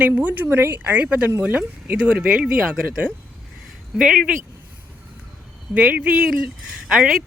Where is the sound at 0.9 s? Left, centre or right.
Centre.